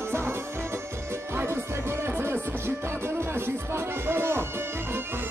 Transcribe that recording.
Hai cu stegulețele sus și toată lumea și în spate acolo.